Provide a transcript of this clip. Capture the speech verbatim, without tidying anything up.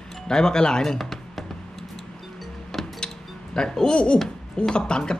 ได้บักหลายหนึ่ง ได้โอ้โอ้โอ้กัปตันกัป